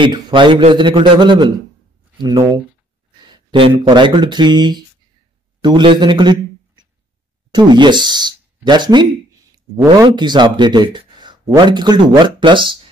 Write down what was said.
8, 5 less than equal to available? No. Then for I equal to 3, 2 less than equal to 2, yes. That's mean work is updated. Work equal to work plus.